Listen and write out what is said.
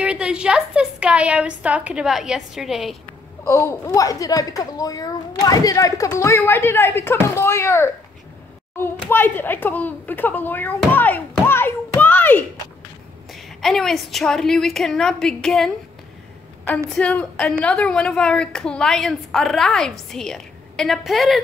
You're the justice guy I was talking about yesterday. Oh, why did I become a lawyer? Why did I become a lawyer? Why did I become a lawyer? Why did I become a lawyer? Why? Why? Why? Anyways, Charlie, we cannot begin until another one of our clients arrives here. And apparently